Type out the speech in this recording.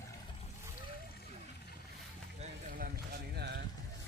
Kaya yung tanong namin sa kanina, ha?